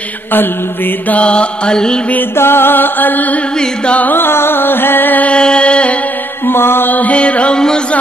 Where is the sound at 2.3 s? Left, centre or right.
Left.